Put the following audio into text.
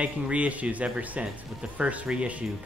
Making reissues ever since, with the first reissue